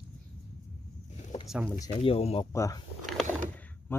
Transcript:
Xong mình sẽ vô một.